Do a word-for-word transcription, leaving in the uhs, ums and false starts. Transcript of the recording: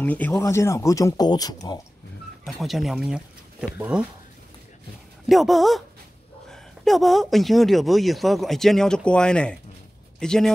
咪，欸，我感觉这有各种古厝吼，来看这猫咪啊，对无？了无？了无？哎呀，了无也发光，欸，这猫足乖呢，欸，这猫。